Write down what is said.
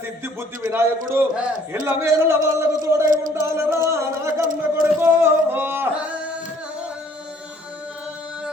సిద్ధి బుద్ధి వినాయకుడు ఎల్ల వేళల వాళ్ళకు తోడై ఉండాలరా నాకన్న కొడుకు.